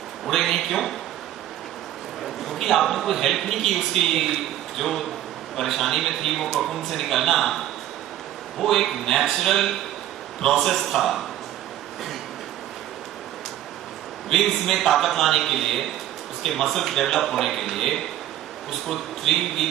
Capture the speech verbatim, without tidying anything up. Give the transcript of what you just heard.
उड़े नहीं क्यों? क्योंकि आपने कोई हेल्प नहीं की उसकी, जो परेशानी में थी वो ककून से निकलना, वो एक नेचुरल प्रोसेस था। विंग्स में ताकत लाने के लिए, उसके मसल्स डेवलप होने के लिए उसको थ्री वीक।